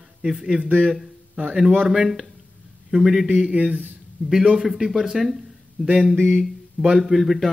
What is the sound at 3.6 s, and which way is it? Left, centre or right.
Speech, right.